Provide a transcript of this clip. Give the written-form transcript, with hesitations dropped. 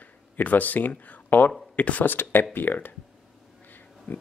It was seen or it first appeared.